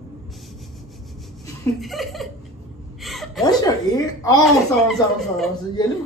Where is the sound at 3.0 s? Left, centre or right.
Centre.